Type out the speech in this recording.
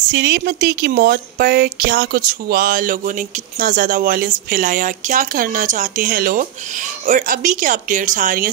श्रीमती की मौत पर क्या कुछ हुआ, लोगों ने कितना ज़्यादा वायलेंस फैलाया, क्या करना चाहते हैं लोग और अभी क्या अपडेट्स आ रही हैं।